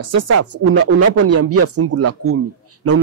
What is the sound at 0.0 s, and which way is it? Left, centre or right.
A man's voice, right.